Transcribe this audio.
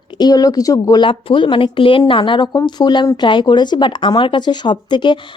এই হলো কিছু গোলাপ ফুল, মানে ক্লের নানা রকম ফুল আমি ট্রাই করেছি, বাট আমার কাছে সব থেকে